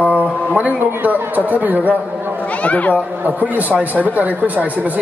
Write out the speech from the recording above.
ꯃꯅꯤꯡꯂꯣꯝꯗ ꯆꯠꯊꯕꯤꯔꯒ, ꯑꯗꯨꯒ ꯑꯩꯈꯣꯏꯒꯤ ꯁꯥꯏꯖ ꯍꯥꯏꯕ ꯇꯥꯔꯦ, ꯑꯩꯈꯣꯏ ꯁꯥꯏꯖꯁꯦ ꯃꯁꯤ꯫